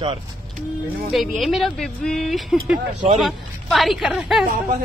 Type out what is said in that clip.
Baby है मेरा baby. Sorry. पारी कर रहा है।